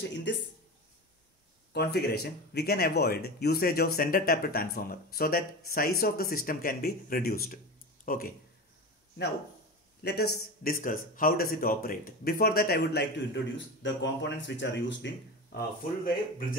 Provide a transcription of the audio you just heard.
In this configuration, we can avoid usage of center tapped transformer so that size of the system can be reduced. Okay. Now let us discuss how does it operate. Before that, I would like to introduce the components which are used in full wave bridge.